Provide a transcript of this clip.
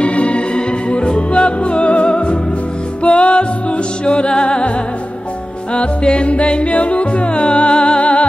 Por favor, posso chorar, atenda em meu lugar.